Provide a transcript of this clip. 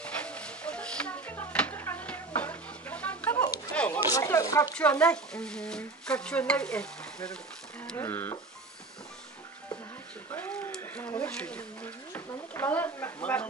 Копченый. Копченый.